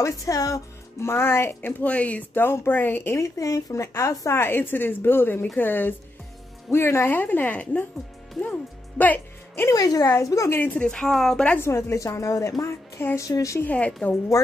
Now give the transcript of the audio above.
Always tell my employees, don't bring anything from the outside into this building because we are not having that. No, no. But anyways, you guys, we're gonna get into this haul, but I just wanted to let y'all know that my cashier, she had the worst.